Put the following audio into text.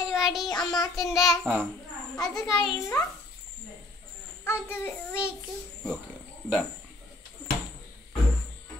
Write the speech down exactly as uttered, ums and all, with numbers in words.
പരിപാടി അമ്മാച്ചന്റെ. ആ. അത് കഴിയുമ്പോ അത് വെക്കും. Okay, done.